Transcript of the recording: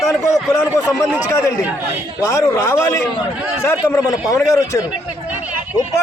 కులానికో సంబంధించి కాదండి, వారు రావాలి సార్. తమరు మన పవన్ గారు వచ్చారు.